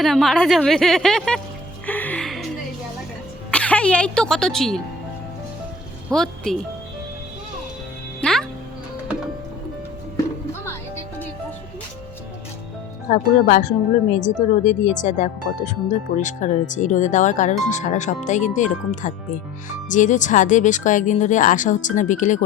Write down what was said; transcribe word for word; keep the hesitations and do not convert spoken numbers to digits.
না, মারা যাবে। এই তো কত চিল ভর্তি না। ঠাকুরের বাসনগুলো মেজে তো রোদে দিয়েছে, আর দেখো কত সুন্দর পরিষ্কার হয়েছে। এই রোদে দেওয়ার কারণে সারা সপ্তাহে কিন্তু এরকম থাকবে। যেহেতু ছাদে বেশ কয়েকদিন ধরে আসা হচ্ছে না, বিকেলে।